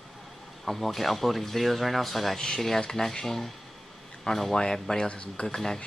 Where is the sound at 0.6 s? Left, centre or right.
Centre.